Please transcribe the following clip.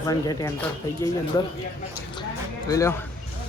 Gate enter થઈ ગઈ અંદર, જોઈ લો.